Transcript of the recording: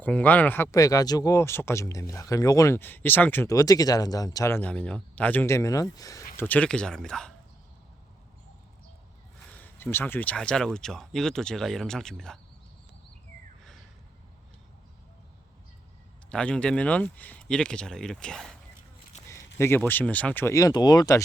공간을 확보해 가지고 솎아주면 됩니다. 그럼 요거는 이 상추는 또 어떻게 자라냐면요, 나중 되면은 또 저렇게 자랍니다. 지금 상추 잘 자라고 있죠. 이것도 제가 여름 상추입니다. 나중 되면은 이렇게 자라요. 이렇게. 여기 보시면 상추가, 이건 또 5월달.